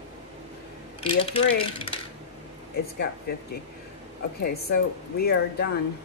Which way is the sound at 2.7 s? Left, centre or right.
Left.